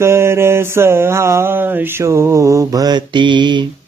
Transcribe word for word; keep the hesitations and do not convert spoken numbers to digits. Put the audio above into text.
करसहा शोभती.